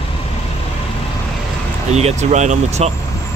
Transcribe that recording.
And you get to ride on the top.